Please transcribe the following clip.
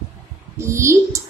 Eat.